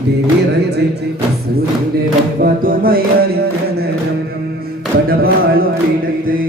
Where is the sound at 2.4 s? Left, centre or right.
Right.